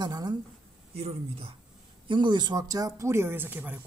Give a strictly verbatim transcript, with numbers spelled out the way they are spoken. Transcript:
하는 이론입니다. 영국의 수학자 불에 의해서 개발했고.